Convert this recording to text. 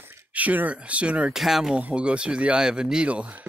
Sooner a camel will go through the eye of a needle.